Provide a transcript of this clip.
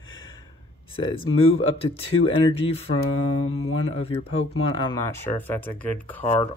Says move up to 2 energy from one of your Pokemon. I'm not sure if that's a good card